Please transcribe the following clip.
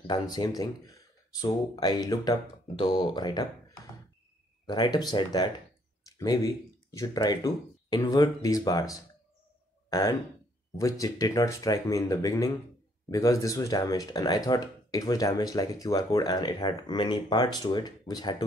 done the same thing. So I looked up the write-up. The write-up said that maybe you should try to invert these bars, and which it did not strike me in the beginning because this was damaged and I thought it was damaged like a QR code and it had many parts to it which had to